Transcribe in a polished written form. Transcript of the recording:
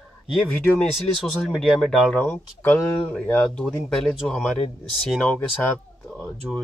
ये वीडियो मैं इसलिए सोशल मीडिया में डाल रहा हूँ कि कल या 2 दिन पहले जो हमारे सेनाओं के साथ जो।